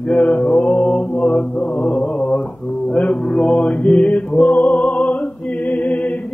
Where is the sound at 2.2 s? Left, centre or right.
Centre.